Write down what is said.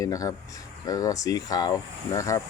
นะครับ แล้วก็สีขาวนะครับ